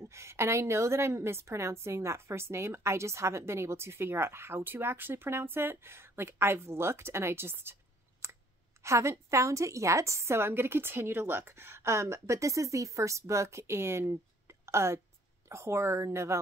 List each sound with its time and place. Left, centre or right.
0.0 s a woman's voice: right
8.2 s a sound: right
8.8 s a woman's voice: right